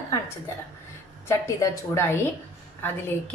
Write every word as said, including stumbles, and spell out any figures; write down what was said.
കാണിച്ചു തരാം. ചട്ടി ഇതാ ചൂടായി. അതിലേക്ക്